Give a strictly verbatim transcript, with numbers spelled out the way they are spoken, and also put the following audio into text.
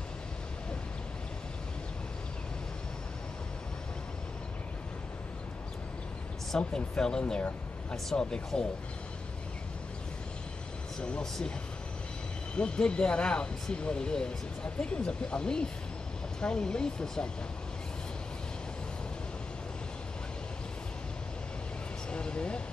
Something fell in there. I saw a big hole. So we'll see. We'll dig that out and see what it is. It's, I think it was a, a leaf, a tiny leaf or something. It's out of there.